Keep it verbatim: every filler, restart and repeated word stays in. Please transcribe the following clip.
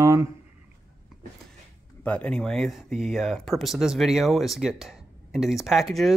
On. But anyway, the uh, purpose of this video is to get into these packages.